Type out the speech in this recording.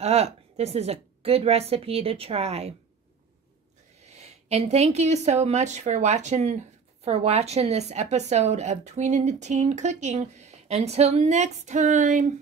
up. This is a good recipe to try. And thank you so much for watching this episode of Tween and Teen Cooking. Until next time.